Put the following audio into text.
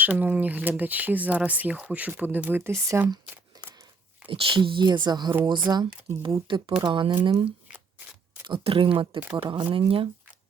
Шановні глядачі, зараз я хочу подивитися, чи є загроза бути пораненим, отримати поранення.